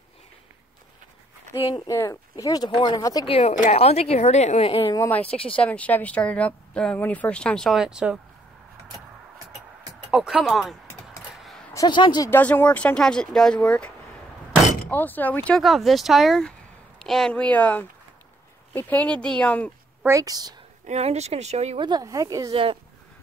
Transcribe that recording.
Here's the horn. I don't think you heard it when my 67 Chevy started up when you first time saw it. So, oh, come on. Sometimes it doesn't work. Sometimes it does work. Also, we took off this tire and we painted the brakes. And I'm just gonna show you where the heck is that.